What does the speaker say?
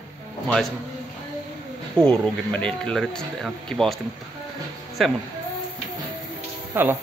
Maisema. Huuruunkin meni kyllä nyt sitten ihan kivasti, mutta semmonen. Täällä on.